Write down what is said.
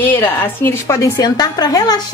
Assim eles podem sentar para relaxar.